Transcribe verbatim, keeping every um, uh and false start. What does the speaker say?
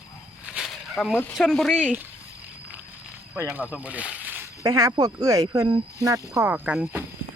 ปลาหมึกชลบุรี ไปยังกับส้มบุรี ไปหาพวกเอื้อยเพิ่นนัดพ่อกัน